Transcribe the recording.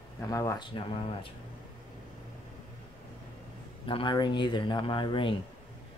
Not my watch, not my watch. Not my ring either, not my ring.